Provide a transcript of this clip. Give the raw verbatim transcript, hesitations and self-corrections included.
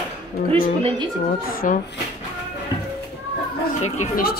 Крышку найдите. Вот все. Всяких ништяков.